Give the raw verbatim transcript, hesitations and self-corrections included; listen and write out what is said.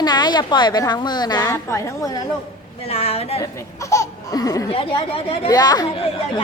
นะ อย่าปล่อยไปทั้งมือนะ อย่าปล่อยทั้งมือนะลูก เวลาได้ เดี๋ยวเดี๋ยวเดี๋ยวเดี๋ยว เดี๋ยว เดี๋ยว